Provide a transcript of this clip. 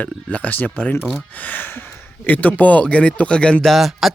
Lakas niya pa rin, oh. Ito po, ganito kaganda. At